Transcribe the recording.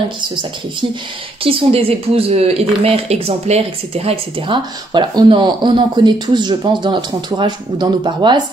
Qui se sacrifient, qui sont des épouses et des mères exemplaires, etc., etc. Voilà, on en connaît tous, je pense, dans notre entourage ou dans nos paroisses.